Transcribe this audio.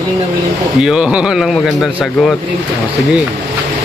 Willing na willing po. Yun ang magandang sagot. O, sige.